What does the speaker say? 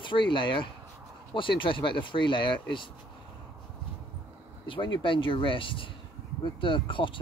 Three layer. What's interesting about the three layer is when you bend your wrist with the cotton.